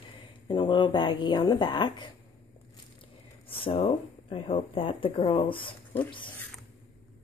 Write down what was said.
And a little baggie on the back. So I hope that the girls, whoops.